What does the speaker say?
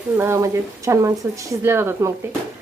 म्हणजे छान माणसं शिजल्या जातात मग ते.